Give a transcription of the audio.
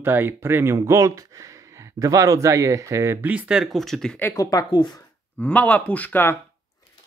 Tutaj Premium Gold. Dwa rodzaje blisterków, czy tych ekopaków. Mała puszka.